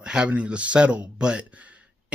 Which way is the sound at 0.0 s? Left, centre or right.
Centre.